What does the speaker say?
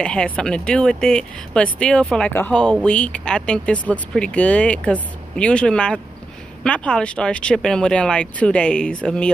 That has something to do with it, but still, for like a whole week, I think this looks pretty good, because usually my polish starts chipping within like 2 days of me.